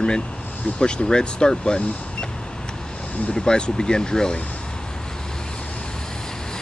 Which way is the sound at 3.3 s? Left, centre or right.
Left.